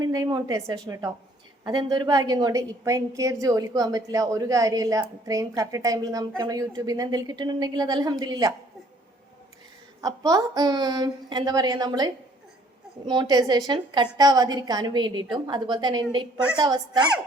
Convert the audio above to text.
എന്റെ ഈ മോണിറ്റൈസേഷൻ കേട്ടോ. അതെന്തൊരു ഭാഗ്യം കൊണ്ട് ഇപ്പം എനിക്ക് ഒരു ജോലിക്ക് പോകാൻ പറ്റില്ല, ഒരു കാര്യമില്ല. ഇത്രയും കറക്റ്റ് ടൈമിൽ നമുക്ക് നമ്മൾ യൂട്യൂബിൽ നിന്ന് എന്തെങ്കിലും കിട്ടുന്നുണ്ടെങ്കിൽ അത് അൽഹംദുലില്ലാ. അപ്പോൾ എന്താ പറയുക, നമ്മൾ മോണിറ്റൈസേഷൻ കട്ടാവാതിരിക്കാനും വേണ്ടിയിട്ടും അതുപോലെ തന്നെ എന്റെ ഇപ്പോഴത്തെ അവസ്ഥ.